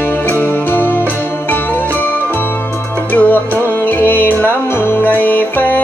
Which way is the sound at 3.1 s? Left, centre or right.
Left.